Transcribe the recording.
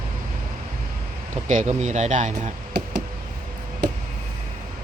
เถ้าแก่ก็มีรายได้นะฮะ